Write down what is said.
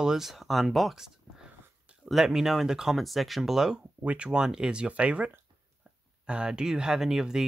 Unboxed. Let me know in the comment section below which one is your favorite. Do you have any of the